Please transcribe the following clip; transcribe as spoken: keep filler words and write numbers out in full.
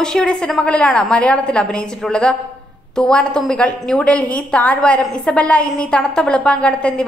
ജോഷിയുടെ സിനിമകളിലാണ് മലയാളത്തിൽ അഭിനയിച്ചിട്ടുള്ളത്. തൂവാനത്തുമ്പികൾ, ന്യൂഡൽഹി, താഴ്വാരം, ഇസബെല്ല എന്നീ തണുത്ത വെളുപ്പാങ്കാലത്ത് എന്നിവ.